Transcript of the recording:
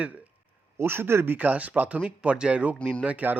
ওষুধের বিকাশ প্রাথমিক পর্যায়ে রোগ নির্ণয়কে আরও।